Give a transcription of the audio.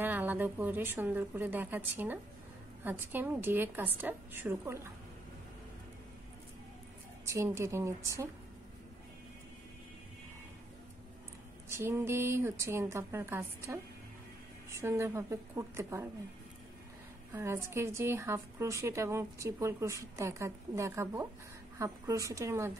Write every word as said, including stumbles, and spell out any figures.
আলাদা করে সুন্দর করে দেখাচ্ছি না, আজকে আমি ডিরেক্ট কাজটা শুরু করলাম। চেন টেনে নিচ্ছি, চেন দিয়েই হচ্ছে কিন্তু আপনার কাজটা সুন্দরভাবে করতে পারবেন। আর আজকের যে হাফ ক্রোশেট এবং ট্রিপল ক্রোশেট দেখা দেখাবো, হাফ ক্রোশেটের মাধ্যমে।